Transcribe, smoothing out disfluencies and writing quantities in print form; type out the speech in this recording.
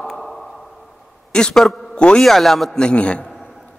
इस पर कोई अलामत नहीं है।